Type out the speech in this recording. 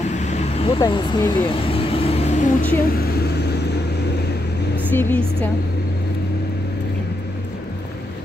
Вот они смели кучи, все листья.